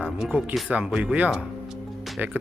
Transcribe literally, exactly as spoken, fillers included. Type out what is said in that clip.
문콕 기스 안 보이고요. 깨끗.